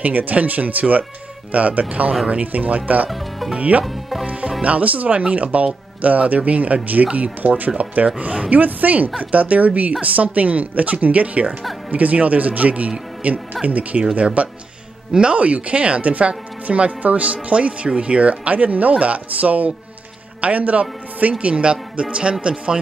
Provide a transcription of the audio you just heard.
Paying attention to it, the counter or anything like that. Yep. Now, this is what I mean about there being a Jiggy portrait up there. You would think that there would be something that you can get here, because, you know, there's a Jiggy indicator there, but no, you can't. In fact, through my first playthrough here, I didn't know that, so I ended up thinking that the 10th and final